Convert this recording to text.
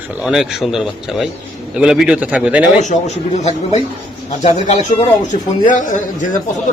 অনেক সুন্দর বাচ্চা ভাই, এগুলো ভিডিওতে থাকবে তাই না ভাই? অবশ্যই অবশ্যই ভিডিও থাকবে ভাই। আর যাদের কালেকশন করো অবশ্যই ফোন দিয়ে যে যা পছন্দ।